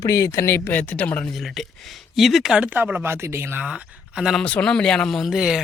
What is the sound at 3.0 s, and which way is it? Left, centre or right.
Speech, right.